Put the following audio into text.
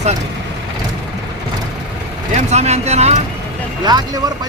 ఏం స్వామి, అంతేనా? Black liver.